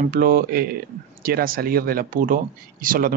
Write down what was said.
Ejemplo, quiera salir del apuro y solo.